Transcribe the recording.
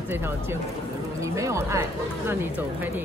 这条艰苦的路。你没有爱，那你走拍电影。